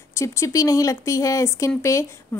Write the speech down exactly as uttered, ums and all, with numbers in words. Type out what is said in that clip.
चिपचिपी नहीं लगती है, स्किन पे।